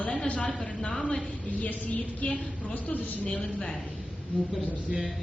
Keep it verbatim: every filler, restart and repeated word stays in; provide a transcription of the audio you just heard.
Але, на жаль, перед нами є свідки, просто зачинили двері. Ну, перш за все,